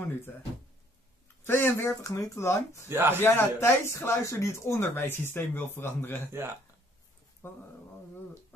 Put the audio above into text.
Minuten. 42 minuten lang heb jij naar Thijs geluisterd die het onderwijssysteem wil veranderen. Ja.